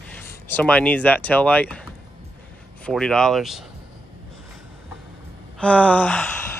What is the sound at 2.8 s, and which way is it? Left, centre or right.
Speech, centre.